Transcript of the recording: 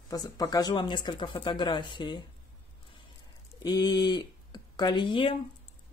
Покажу вам несколько фотографий. И колье.